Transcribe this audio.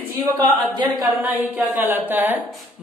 जीव का अध्ययन करना ही क्या कहलाता है?